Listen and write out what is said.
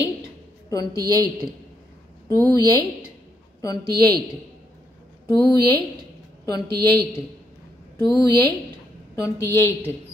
8 28, 2 8 28, 2 8 28, 2 8 28.